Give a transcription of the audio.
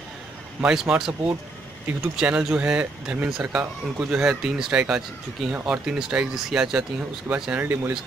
My smart support YouTube channel जो है Dharmendra sir का, उनको जो है 3 स्ट्राइक आ चुकी हैं और 3 स्ट्राइक जिसकी आ जाती हैं उसके बाद चैनल डिमोलिश।